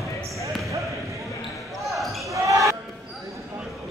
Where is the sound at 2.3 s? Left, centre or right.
Right.